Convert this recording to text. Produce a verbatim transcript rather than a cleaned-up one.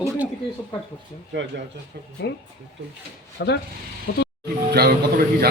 কতদিন থেকে এইসব কাজ করছেন? হুম? দাদা, কত কতটা কি?